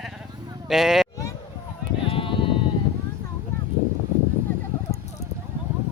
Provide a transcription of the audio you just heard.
แน่